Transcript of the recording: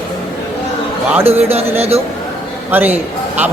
వాడు వీడు అని లేదు. మరి.